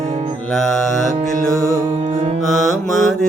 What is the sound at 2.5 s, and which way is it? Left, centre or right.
Mantra, centre.